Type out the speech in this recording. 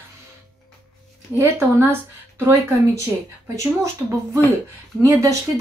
И это у нас тройка мечей. Почему? Чтобы вы не дошли.